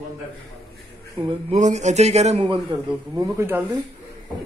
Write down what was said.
मुंह बंद, अच्छा ही कह रहे हैं मुंह बंद कर दो, मुंह में कुछ डाल दे।